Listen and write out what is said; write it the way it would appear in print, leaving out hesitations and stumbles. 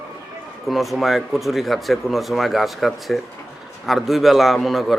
কোনো সময় কচুরি খাচ্ছে, কোনো সময় ঘাস খাচ্ছে, আর দুই বেলা মনে করেন।